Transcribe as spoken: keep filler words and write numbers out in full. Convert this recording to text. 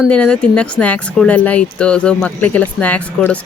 ಒಂದೇನಂದ್ರೆ ತಿನ್ನಕ್ಕೆ ಸ್ನ್ಯಾಕ್ಸ್ಗಳೆಲ್ಲ ಇತ್ತು. ಸೊ ಮಕ್ಕಳಿಗೆಲ್ಲ ಸ್ನ್ಯಾಕ್ಸ್ ಕೊಡಿಸ್.